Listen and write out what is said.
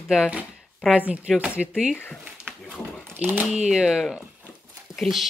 Да, праздник трех святых и крещение.